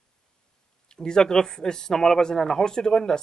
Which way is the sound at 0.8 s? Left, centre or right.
Left.